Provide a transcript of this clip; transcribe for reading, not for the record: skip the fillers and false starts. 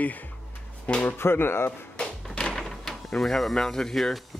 When we're putting it up and we have it mounted here,